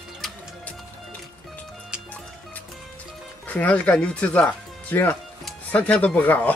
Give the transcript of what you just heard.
啃上一个牛蹄子，行，3天都不饿啊。